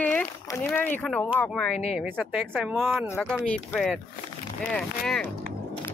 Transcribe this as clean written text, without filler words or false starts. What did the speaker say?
วันนี้แม่มีขนมออกใหม่นี่ มีสเต็กแซลมอน แล้วก็มีเป็ด เนี่ยแห้ง